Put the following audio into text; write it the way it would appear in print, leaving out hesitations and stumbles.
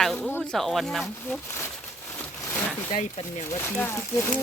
อู้สะออนน้ำ สิได้ปันเนี่ยว่าตี เก็บ